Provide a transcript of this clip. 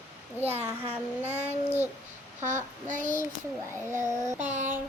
อย่าทำหน้าหงิกเพราะไม่สวยเลย แปรง